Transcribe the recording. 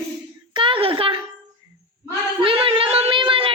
का ग का? मी म्हणलं मम्मी मला.